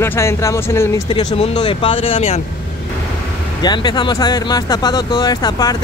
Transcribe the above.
Nos adentramos en el misterioso mundo de Padre Damián. Ya empezamos a ver más tapado toda esta parte.